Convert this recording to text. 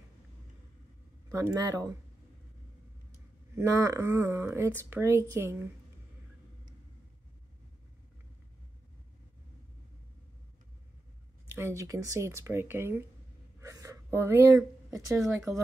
But metal. Not, it's breaking. As you can see, it's breaking. Over here, it says like a little.